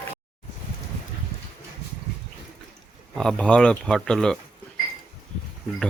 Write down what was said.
आभाळ फाटलं.